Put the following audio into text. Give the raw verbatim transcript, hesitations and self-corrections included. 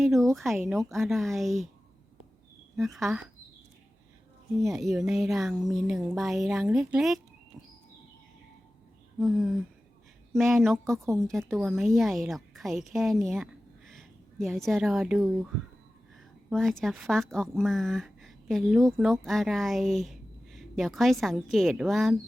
ไม่รู้ไข่นกอะไร นะคะ เนี่ยอยู่ในรังมีหนึ่งใบรังเล็กๆ อืม แม่นกก็คงจะตัวไม่ใหญ่หรอกไข่แค่เนี้ย เดี๋ยวจะรอดู ว่าจะฟักออกมาเป็นลูกนกอะไร เดี๋ยวค่อยสังเกตว่า